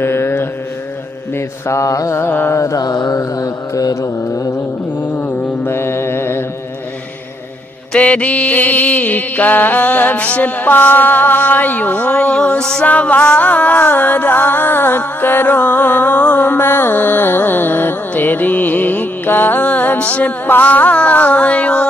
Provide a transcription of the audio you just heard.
निसारा करूं मैं। तेरी कफ्श पायूं सवारा करूं मैं, तेरी कफ्श पायूं।